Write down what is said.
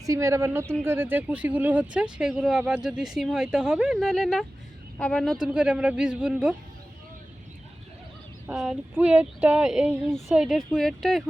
সিমের আবার নতুন করে যে কুশিগুলো হচ্ছে সেগুলো আবার যদি সিম হয়তো হবে, নাহলে না, আবার নতুন করে আমরা বীজ বুনবো। আর পুয়েরটা, এই সাইডের পুয়েরটা।